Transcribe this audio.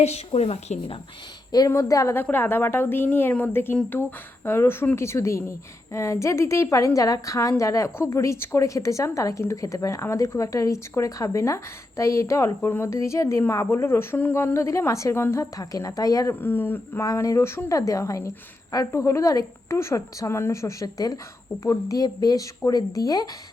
বেশ করে মাখিয়ে নিলাম। এর মধ্যে আলাদা করে আদা বাটাও দিইনি, এর মধ্যে কিন্তু রসুন কিছু দিইনি। যে দিতেই পারেন, যারা খান, যারা খুব রিচ করে খেতে চান তারা কিন্তু খেতে পারেন। আমাদের খুব একটা রিচ করে খাবে না, তাই এটা অল্পর মধ্যে দিয়েছি। আর মা বললো রসুন গন্ধ দিলে মাছের গন্ধ আর থাকে না, তাই আর মা মানে রসুনটা দেওয়া হয়নি। আর একটু হলুদ আর একটু সামান্য সর্ষের তেল উপর দিয়ে বেশ করে দিয়ে।